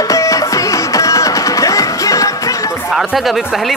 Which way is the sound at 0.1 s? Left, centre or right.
Left.